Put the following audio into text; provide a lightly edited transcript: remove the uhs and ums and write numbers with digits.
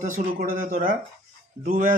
শুরু করে দে তোরা। ডু.